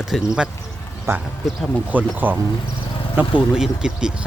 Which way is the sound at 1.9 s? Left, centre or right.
Right.